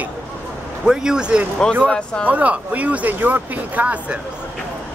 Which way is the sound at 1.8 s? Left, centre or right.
Centre.